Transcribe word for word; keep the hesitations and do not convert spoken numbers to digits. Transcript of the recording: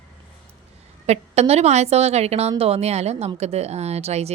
പെട്ടെന്നൊരു പായസമൊക്കെ കഴിക്കണമെന്ന് തോന്നിയാൽ നമുക്കിത് ട്രൈ.